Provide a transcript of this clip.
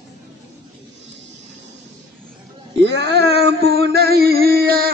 Ya bunayya.